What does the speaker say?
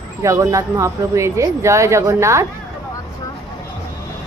জগন্নাথ মহাপ্রভু, এই যে জয় জগন্নাথ।